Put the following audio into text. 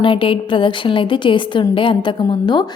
108 ప్రదక్షిణలు అయితే చేస్తుండే అంతకుముందు.